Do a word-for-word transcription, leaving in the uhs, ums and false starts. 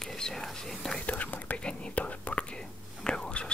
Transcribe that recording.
Que sea así, deditos muy pequeñitos porque luego se os